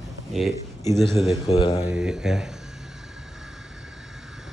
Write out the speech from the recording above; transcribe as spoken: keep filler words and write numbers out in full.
ये इधर से देखो ज़रा, ये है।